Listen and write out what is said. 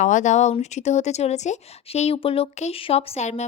খাওয়া দাওয়া অনুষ্ঠিত হতে চলেছে। সেই উপলক্ষে সব স্যার ম্যাম।